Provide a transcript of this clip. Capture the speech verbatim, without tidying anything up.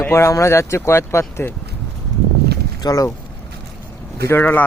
এরপর আমরা যাচ্ছি কয়েত পাততে। চলো ভিডিওটা।